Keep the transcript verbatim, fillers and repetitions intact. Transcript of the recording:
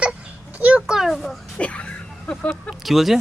কি করব? কি বলছে?